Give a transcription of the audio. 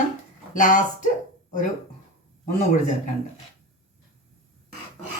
Last ഒരു ഒന്നും കൂടി ചേർക്കാനുണ്ട്.